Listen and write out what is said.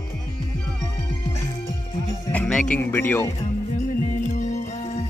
Making video.